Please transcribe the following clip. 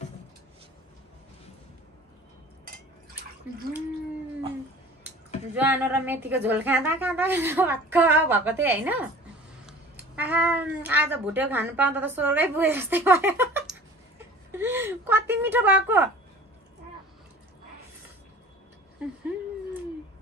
ज्वानो र मेथीको झोल खाँदा खाँदा वाक्क भएको थिएँ हैन। आहा, आज भुट्यो खानु पाउँदा त स्वर्गै पुगे जस्तै भयो। कति मिठो भएको।